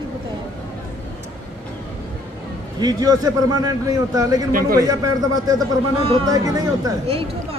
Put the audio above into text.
Physio से permanent नहीं होता, लेकिन मनु भैया पैर दबाते हैं तो परमानेंट होता है कि नहीं होता है?